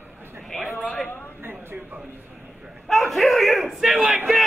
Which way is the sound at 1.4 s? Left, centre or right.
Right.